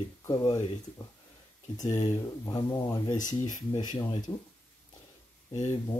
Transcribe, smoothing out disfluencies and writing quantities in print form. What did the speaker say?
Des cow-boys et tout, quoi, qui étaient vraiment agressifs, méfiants et tout. Et bon,